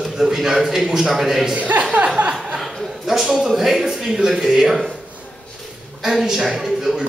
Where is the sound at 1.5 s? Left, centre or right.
Right.